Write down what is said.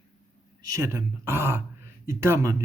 7. A, i tam mam.